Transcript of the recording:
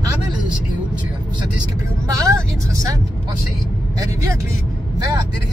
Anderledes eventyr. Så det skal blive meget interessant at se, er det virkelig værd det.